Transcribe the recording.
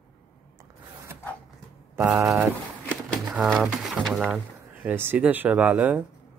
بعد این هم احتمالا رسیدشه. بله.